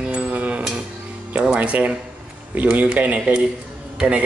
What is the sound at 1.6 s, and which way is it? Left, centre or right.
Speech, right.